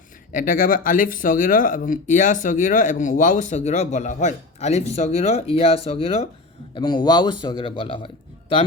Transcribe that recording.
এটাকে আবার আলিফ সগির এবং ইয়া সগির এবং ওয়াও সগির বলা হয়। আলিফ সগির, ইয়া সগির এবং ওয়াও সগির বলা হয়। তো আমি